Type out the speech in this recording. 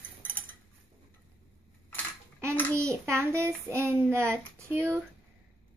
And we found this in the two.